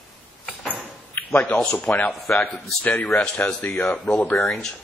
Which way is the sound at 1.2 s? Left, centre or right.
Left.